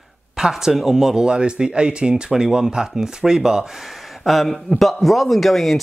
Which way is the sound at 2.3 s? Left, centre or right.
Centre.